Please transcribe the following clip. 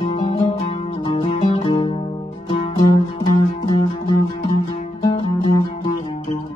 (no speech)